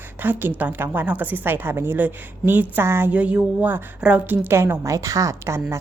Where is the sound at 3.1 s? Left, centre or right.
Centre.